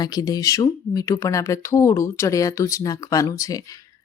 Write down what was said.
નાખી દઈશું. મીઠું પણ આપણે થોડું ચડિયાતું જ નાખવાનું છે.